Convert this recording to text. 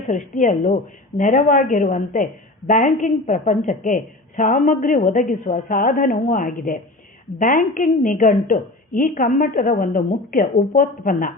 ಸೃಷ್ಟಿಯಲ್ಲೂ ನೆರವಾಗಿರುವಂತೆ banking ಪ್ರಪಂಚಕ್ಕೆ ಸಾಮಗ್ರಿ ಒದಗಿಸುವ ಸಾಧನವೂ ಆಗಿದೆ. ಬ್ಯಾಂಕಿಂಗ್ ನಿಘಂಟು ಈ ಕಮ್ಮಟದ ಒಂದು ಮುಖ್ಯ ಉಪೋತ್ಪನ್ನ.